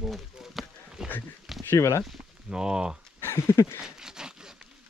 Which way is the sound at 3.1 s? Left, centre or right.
Left.